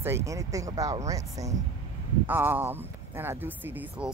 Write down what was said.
Say anything about rinsing. And I do see these little